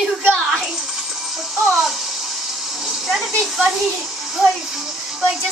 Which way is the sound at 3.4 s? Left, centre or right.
Centre.